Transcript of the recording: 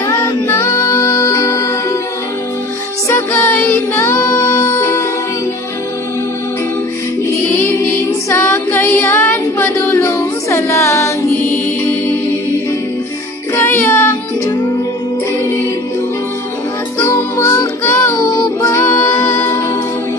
Na, sakay na, niining sakayan padulong sa langit. Kayang Diyos atong makauban.